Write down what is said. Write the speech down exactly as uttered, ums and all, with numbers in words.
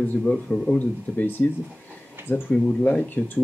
Usable for all the databases that we would like to.